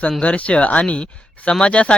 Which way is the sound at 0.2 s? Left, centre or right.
Left.